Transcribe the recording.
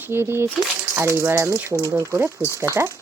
বসিয়ে দিয়েছি। আর এবার আমি সুন্দর করে ফুচকাটা।